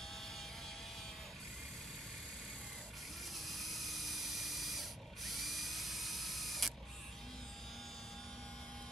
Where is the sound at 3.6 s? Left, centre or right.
Centre.